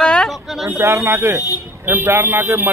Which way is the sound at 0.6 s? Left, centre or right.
Right.